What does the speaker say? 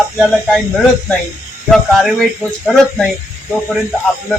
आपल्याला काही मिळत नाही किंवा कारवाई ठोस करत नाही, तोपर्यंत आपलं.